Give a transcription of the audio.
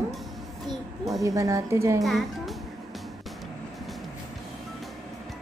और ये बनाते जाएंगे।